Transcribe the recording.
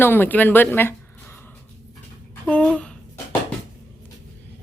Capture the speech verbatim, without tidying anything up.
นมเหมือนกินมันเบิดไหม โอ้